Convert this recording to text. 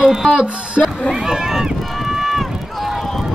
Plaats.